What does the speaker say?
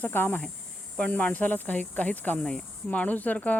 काम आहे, पण माणसालाच काहीच काम नाही आहे. माणूस जर का.